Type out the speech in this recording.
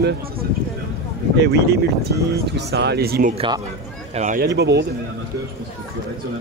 Et oui, les multis, tout ça, les IMOCA. Alors, il y a du beau monde.